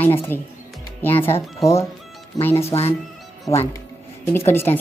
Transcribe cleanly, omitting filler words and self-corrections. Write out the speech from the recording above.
-3, यहाँ छ 4 -1 1। यो बिचको डिस्टेन्स।